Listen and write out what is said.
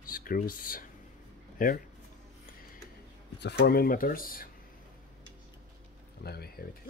Screws here. It's a 4 millimeters. Now we have it.